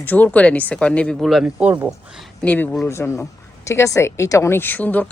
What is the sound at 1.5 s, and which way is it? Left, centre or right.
Speech, centre.